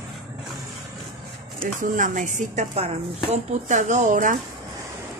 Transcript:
Es una mesita para mi computadora.